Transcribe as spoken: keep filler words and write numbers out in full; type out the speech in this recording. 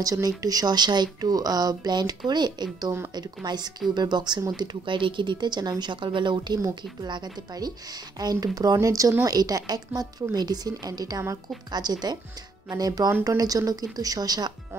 জন্য একটু শসা একটু ব্লেন্ড করে একদম এরকম আইস কিউবের বক্সের মধ্যে ঢুকায় রেখে দিতে, যেন আমি সকালবেলা উঠেই মুখে একটু লাগাতে পারি। অ্যান্ড ব্রণের জন্য এটা একমাত্র মেডিসিন, অ্যান্ড এটা আমার খুব কাজে দেয়। মানে ব্রণ টনের জন্য কিন্তু শসা।